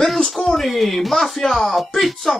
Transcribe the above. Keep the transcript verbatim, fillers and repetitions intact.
Berlusconi, mafia, pizza.